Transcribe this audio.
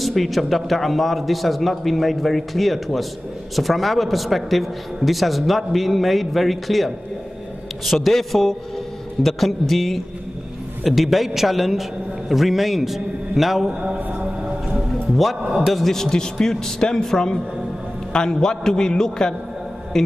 Speech of Dr. Ammar, this has not been made very clear to us. So from our perspective, this has not been made very clear. So therefore, the debate challenge remains. Now, what does this dispute stem from, and what do we look at in